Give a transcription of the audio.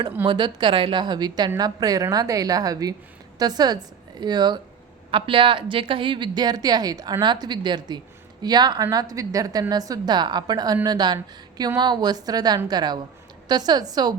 मदत करायला हवी, त्यांना प्रेरणा द्यायला हवी. तसंच आपल्या जे काही विद्यार्थी आहेत, अनाथ विद्यार्थी, या अनाथ विद्यार्थ्यांनासुद्धा आपण अन्नदान किंवा वस्त्रदान करावं. तसंच.